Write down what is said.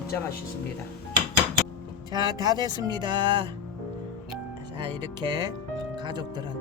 진짜 맛있습니다. 자, 다 됐습니다. 자, 이렇게 가족들한테.